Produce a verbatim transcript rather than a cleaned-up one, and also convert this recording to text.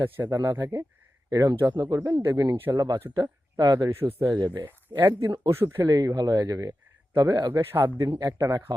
স্যাঁতস্যাঁতা না থাকে, এরকম যত্ন করবেন, দেখবেন ইনশাল্লাহ বাছুরটা তাড়াতাড়ি সুস্থ হয়ে যাবে। একদিন ওষুধ খেলেই ভালো হয়ে যাবে। তবে ওকে সাত দিন একটানা খাওয়া।